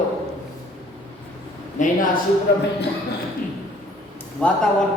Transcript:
నైనా శుభ్రమైన వాతావరణం.